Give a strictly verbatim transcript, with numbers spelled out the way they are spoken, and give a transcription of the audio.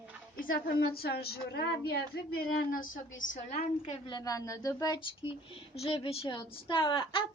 I za pomocą żurawia wybierano sobie solankę, wlewano do beczki, żeby się odstała, a